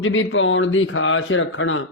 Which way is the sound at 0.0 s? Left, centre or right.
Left.